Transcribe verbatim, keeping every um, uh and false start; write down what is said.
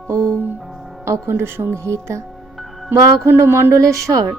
ওম অখণ্ড সংহিতা বা অখণ্ড মণ্ডলেশ্বর।